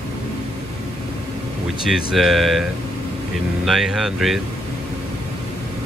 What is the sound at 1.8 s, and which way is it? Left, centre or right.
Speech, centre.